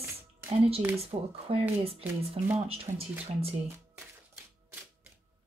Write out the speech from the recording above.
Energies for Aquarius, please, for March 2020.